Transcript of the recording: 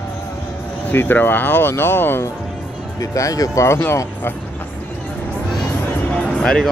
Si trabajas o no, si estás enchufado o no. Marico.